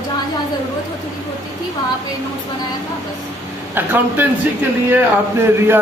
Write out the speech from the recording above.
जहाँ जहाँ ज़रूरत होती थी वहाँ पे नोट्स बनाया था बस। अकाउंटेंसी के लिए आपने रिया।